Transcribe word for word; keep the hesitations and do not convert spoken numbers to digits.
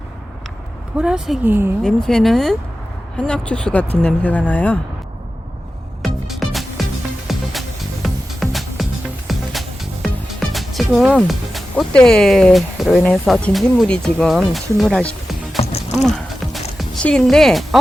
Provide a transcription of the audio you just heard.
보라색이에요. 냄새는 한약주스 같은 냄새가 나요. 지금 꽃대로 인해서 진딧물이 지금 출몰할 시, 어머, 시기인데.